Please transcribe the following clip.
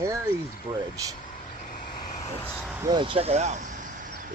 Harry's Bridge. Let's really check it out.